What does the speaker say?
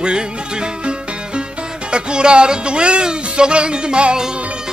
Doente, a curar a doença, o grande mal.